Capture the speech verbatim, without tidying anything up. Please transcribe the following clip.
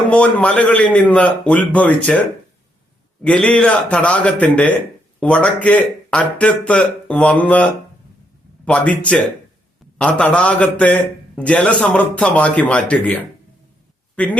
Hermon മലകളിൽ നിന്ന് ഉത്ഭവിച്ച് ഗലീല തടാകത്തിന്റെ വടക്കേ അറ്റത്ത് വന്ന് പതിച്ച് ആ തടാകത്തെ ജലസമൃദ്ധമാക്കി മാറ്റുകയാണ്. പിന്നെ.